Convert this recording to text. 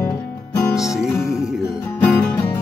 See.